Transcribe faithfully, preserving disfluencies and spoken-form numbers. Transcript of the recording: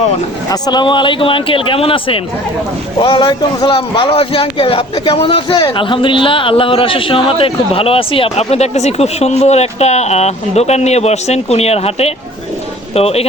আসসালামু আলাইকুম আঙ্কেল, কেমন আছেন? ওয়ালাইকুম সালাম, ভালো আছি আঙ্কেল, আপনি কেমন আছেন? আলহামদুলিল্লাহ, আল্লাহর অশেষ রহমতে খুব ভালো আছি। আপ- আপনি দেখতেছি খুব সুন্দর একটা আহ, দোকান নিয়ে বসছেন কুনিয়ার হাটে। তো এখানে।